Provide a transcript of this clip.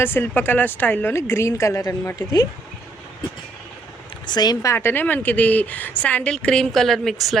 శిల్పకళ స్టైల్లోని green colour అనమాట. ఇది సేమ్ ప్యాటర్నే మనకి. ఇది sandal cream colour మిక్స్లో.